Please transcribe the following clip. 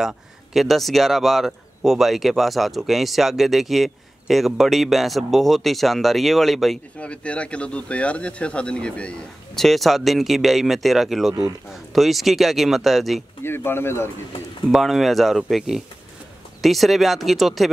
कि 10-11 बार वो भाई के पास आ चुके हैं। इससे आगे देखिए एक बड़ी भैंस बहुत ही शानदार, ये वाली भाई। इसमें अभी 13 किलो दूध तैयार है, 6-7 दिन की ब्याई है। 6-7 दिन की ब्याई में 13 किलो दूध। तो इसकी क्या कीमत है जी? ये भी 92,000 की जी। 92,000 रुपये की। तीसरे ब्यात की, चौथे?